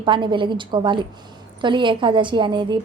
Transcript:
దీపాన్ని వెలిగించుకోవాలి. తొలి ఏకాదశి అనేది.